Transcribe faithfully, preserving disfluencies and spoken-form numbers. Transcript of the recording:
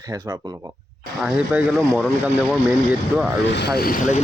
দেখাই আছোঁ আপোনালোকক। আহি পাই গ'লোঁ মদন কামদেৱৰ মেইন গেটটো আৰু চাই ইফালে।